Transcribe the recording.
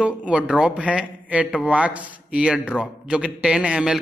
तो वो ड्रॉप है एटवाक्स ईयर ड्रॉप, जो कि 10 ml।